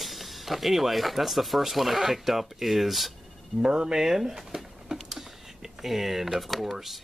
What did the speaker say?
Anyway, that's the first one I picked up is Merman. And of course,